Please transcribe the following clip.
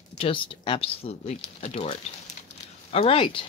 Just absolutely adore it. All right.